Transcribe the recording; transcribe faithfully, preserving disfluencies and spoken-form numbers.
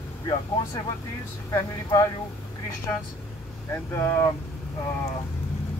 We are conservatives, family value Christians, and uh, uh,